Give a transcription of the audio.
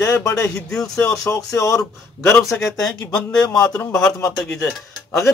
जय। बड़े ही दिल से और शौक से और गर्व से कहते हैं कि वंदे मातरम, भारत माता की जय। अगर।